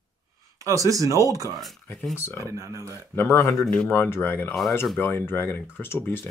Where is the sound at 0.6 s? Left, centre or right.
Right.